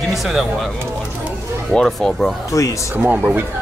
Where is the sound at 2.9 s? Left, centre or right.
Right.